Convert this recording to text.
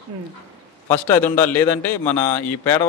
First అది ఉండాలి. లేదంటే మన ఈ పేడ.